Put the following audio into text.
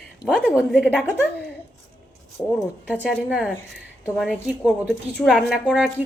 বলো তো, বন্ধুদেরকে ডাকো তো। ওর অত্যাচারে না তো মানে কি করবো, তো কিছু রান্না করা কি।